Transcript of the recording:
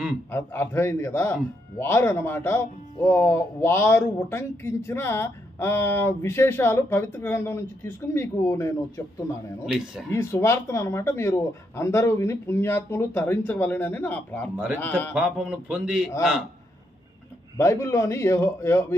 అర్థమైంది కదా. వారు అన్నమాట వారు ఉటంకించిన విశేషాలు పవిత్ర గ్రంథం నుంచి తీసుకుని మీకు నేను చెప్తున్నా. నేను ఈ సువార్తను అనమాట మీరు అందరూ విని పుణ్యాత్ములు తరించవలెనని నా ప్రార్థన. మరింత పాపమును పొంది బైబిల్లోని.